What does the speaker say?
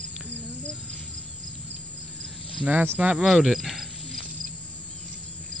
Loaded? No, it's not loaded.